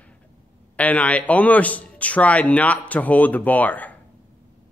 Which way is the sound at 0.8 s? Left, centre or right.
Left.